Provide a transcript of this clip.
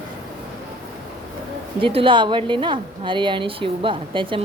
जी तुला आवडली ना हरी आणि शिवबा, त्याच्या.